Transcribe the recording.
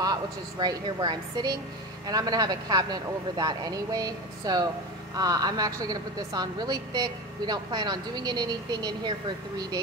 Which is right here where I'm sitting, and I'm gonna have a cabinet over that anyway. So I'm actually gonna put this on really thick. We don't plan on doing anything in here for 3 days.